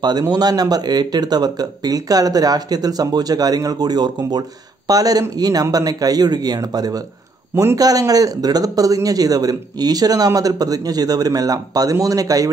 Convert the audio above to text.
13-ാം number ഏറ്റെടുത്തവർക്ക് പിൽക്കാലത്ത് രാഷ്ട്രീയത്തിൽ സംഭവിച്ച കാര്യങ്ങൾ കൂടി ഓർക്കുമ്പോൾ പലരും ഈ നമ്പറിനെ കൈയൊഴുകുകയാണ് പതിവ്. മുൻകാലങ്ങളിൽ ദൃഢപ്രതിജ്ഞ ചെയ്തവരും ഈശ്വരനാമത്തിൽ പ്രതിജ്ഞ ചെയ്തവരുമെല്ലാം 13-നെ.